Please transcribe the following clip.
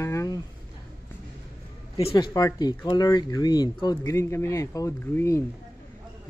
Christmas party, color green. Code green kami ngayon, code green.